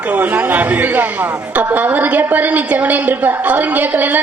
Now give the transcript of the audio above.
அப்ப அவரு கேட்பாரு, நீ செவனேன்னு இருப்ப. அவரும் கேட்கலன்னா.